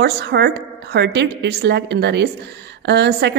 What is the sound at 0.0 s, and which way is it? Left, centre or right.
A woman's voice, right.